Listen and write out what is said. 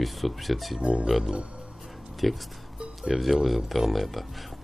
1857 году. Текст я взял из интернета.